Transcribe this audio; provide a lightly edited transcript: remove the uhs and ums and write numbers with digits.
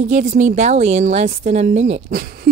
He gives me belly in less than a minute.